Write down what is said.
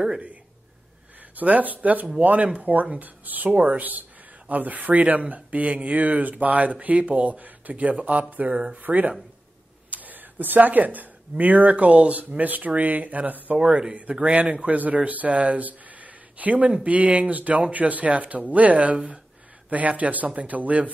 So that's one important source of the freedom being used by the people to give up their freedom. The second, miracles, mystery, and authority. The Grand Inquisitor says human beings don't just have to live, they have to have something to live